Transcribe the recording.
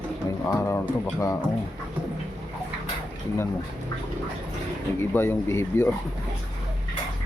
Ngayong araw na to baka, oh. Tingnan mo. Nag-iba yung behavior.